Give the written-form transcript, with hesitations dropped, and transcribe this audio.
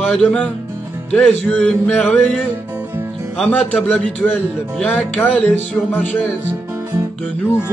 Demain, des yeux émerveillés, à ma table habituelle, bien calée sur ma chaise, de nouveau.